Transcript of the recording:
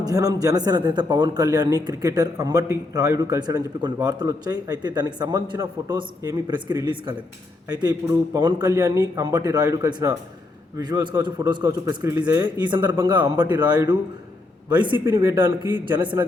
మధ్యాహ్నం జనసేన అధినేత పవన్ కళ్యాణ్ని క్రికెటర్ అంబటి రాయుడు కలిశాడని చెప్పి కొన్ని వార్తలు వచ్చాయి. అయితే దానికి సంబంధించిన ఫొటోస్ ఏమీ ప్రెస్కి రిలీజ్ కాలేదు. అయితే ఇప్పుడు పవన్ కళ్యాణ్ని అంబటి రాయుడు కలిసిన విజువల్స్ కావచ్చు, ఫొటోస్ కావచ్చు ప్రెస్కి రిలీజ్ అయ్యాయి. ఈ సందర్భంగా అంబటి రాయుడు వైసీపీని వేయడానికి జనసేన